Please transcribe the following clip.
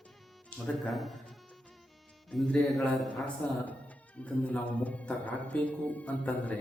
ಅದಕ್ಕೆ ಇಂದ್ರಿಯಗಳ ದಾಸ ಅಂತಂದು ನಾವು ಮುಕ್ತರಾಗಬೇಕು ಅಂತಂದರೆ.